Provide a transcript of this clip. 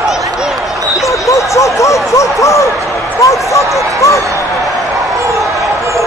Come on, 5 seconds, 5 seconds, 5.